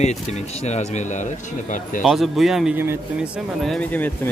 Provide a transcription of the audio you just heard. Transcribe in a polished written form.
7 ming kichkina razmerlari, kichkina partiyasi. Hozir bu ham 27 ming so'm, mana ham 27 ming.